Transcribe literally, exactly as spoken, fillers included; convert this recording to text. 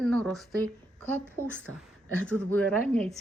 Рости капуста. Тут буде рання.